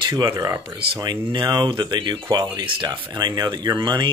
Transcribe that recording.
Two other operas, so I know that they do quality stuff, and I know that your money